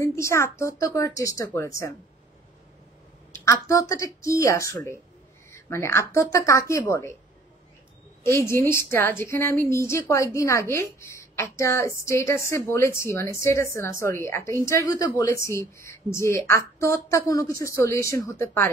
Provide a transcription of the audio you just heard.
তিশা আত্মহত্যা করার চেষ্টা করেছেন। আত্মহত্যাটা কি আসলে, মানে আত্মহত্যা কাকে বলে, এই জিনিসটা যেখানে আমি নিজে কয়েকদিন আগে একটা স্টেটাসে বলেছি, মানে স্টেটাসে না সরি, একটা ইন্টারভিউতে বলেছি যে আত্মহত্যা কোনো কিছু সলিউশন হতে পারে।